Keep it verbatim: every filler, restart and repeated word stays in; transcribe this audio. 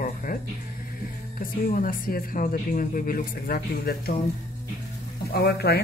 Forehead, because we wanna see it how the pigment will be looks exactly with the tone of our client.